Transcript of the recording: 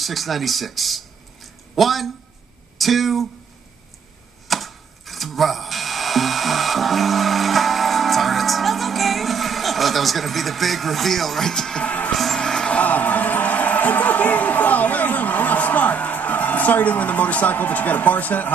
696. 1, 2, 3. Darn it. That's okay. I thought that was going to be the big reveal right there. Oh, my That's okay. Oh, wait, rough start. Sorry you didn't win the motorcycle, but you got a bar set.